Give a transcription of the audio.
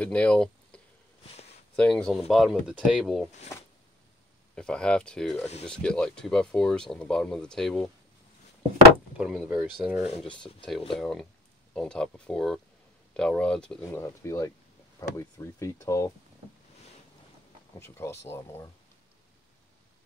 Could nail things on the bottom of the table if I have to. I could just get like 2x4s on the bottom of the table, put them in the very center, and just sit the table down on top of 4 dowel rods, but then they'll have to be like probably 3 feet tall, which will cost a lot more.